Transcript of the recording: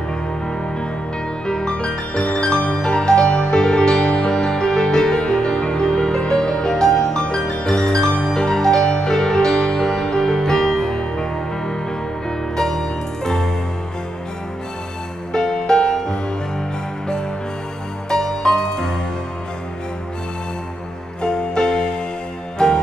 (no speech)